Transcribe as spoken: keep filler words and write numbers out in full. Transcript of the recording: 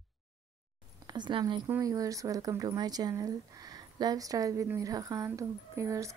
अस्सलाम वालेकुम viewers, welcome to my channel Lifestyle with Meera Khan. तो व्यूअर्स।